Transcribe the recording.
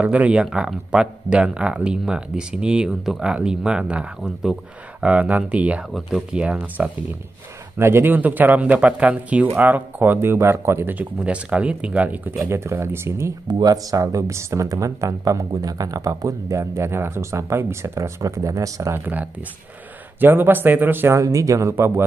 Order yang A4 dan A5. Di sini untuk A5, nah untuk nanti ya untuk yang satu ini. Nah, jadi untuk cara mendapatkan QR kode barcode itu cukup mudah sekali, tinggal ikuti aja tutorial di sini buat saldo bisnis teman-teman tanpa menggunakan apapun dan dana langsung sampai, bisa transfer ke Dana secara gratis. Jangan lupa stay terus channel ini, jangan lupa buat